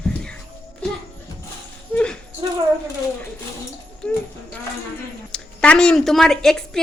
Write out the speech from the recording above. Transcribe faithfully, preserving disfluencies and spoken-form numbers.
তামিম, তোমার এক্সপিরিয়েন্স।